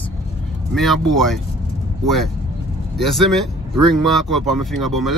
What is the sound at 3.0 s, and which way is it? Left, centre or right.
A man's voice, centre.